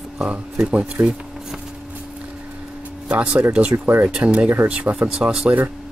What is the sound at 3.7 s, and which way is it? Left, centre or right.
Speech, right.